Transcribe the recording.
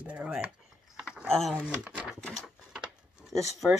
Better way. This first